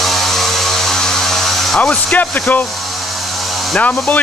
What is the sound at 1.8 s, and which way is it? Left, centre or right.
Speech, left.